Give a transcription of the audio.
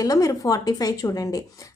మీరు 45 చూడండి.